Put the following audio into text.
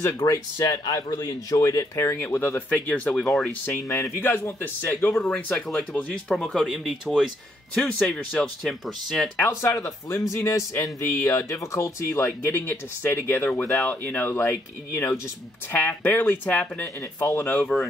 Is a great set. I've really enjoyed it, pairing it with other figures that we've already seen, man. If you guys want this set, go over to Ringside Collectibles, use promo code MDTOYS to save yourselves 10%. Outside of the flimsiness and the difficulty, like getting it to stay together without, you know, like, you know, just barely tapping it and it falling over.